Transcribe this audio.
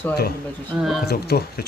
좋아요 눌러주시고. 구독도.